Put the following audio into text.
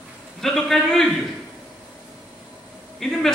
Δεν το κάνει ο ίδιος. Είναι.